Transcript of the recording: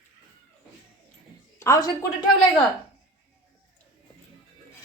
औषध कुठे ठेवलंय ग?